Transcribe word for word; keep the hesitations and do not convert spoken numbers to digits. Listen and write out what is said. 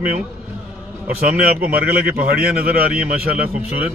में हूँ और सामने आपको मरगला की पहाड़ियाँ नज़र आ रही हैं, माशाल्लाह खूबसूरत।